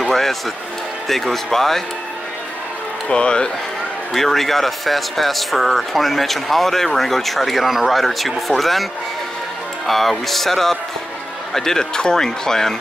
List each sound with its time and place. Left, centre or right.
0.0 s speech: centre
3.1 s speech: left
4.1 s speech: centre
9.8 s speech: centre